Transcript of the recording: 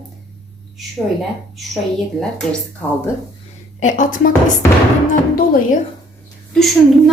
Şöyle şurayı yediler, gerisi kaldı. Atmak istemediğimden dolayı düşündüm.